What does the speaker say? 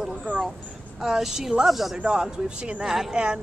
Little girl. She loves other dogs. We've seen that. And